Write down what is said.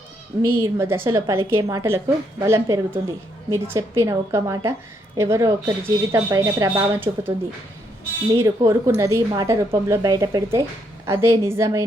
మీ దశలో పలికే మాటలకు బలం పెరుగుతుంది. మీరు చెప్పిన ఒక్క మాట ఎవరో ఒకరి జీవితం పైన ప్రభావం చూపుతుంది. మీరు కోరుకున్నది మాట రూపంలో బయట పెడితే అదే నిజమైన.